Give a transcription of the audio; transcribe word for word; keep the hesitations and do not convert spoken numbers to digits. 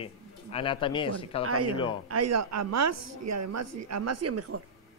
Ha anat a més i cada cop Ha ido, millor. Ha ido a más y además a más y a mejor.